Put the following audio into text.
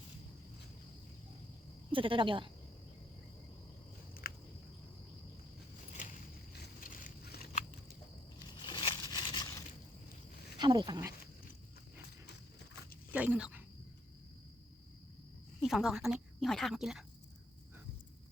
จะเจอดอกเดียวอะ ข้ามมาดูอีกฝั่งนะ เจออีกหนึ่งดอก มีสองดอกนะตอนนี้มีหอยทากมากินแล้ว